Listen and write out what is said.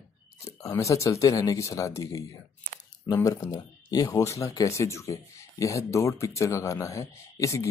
हमेशा चलते रहने की सलाह दी गई है। नंबर 15, ये हौसला कैसे झुके, यह दौड़ पिक्चर का गाना है। इस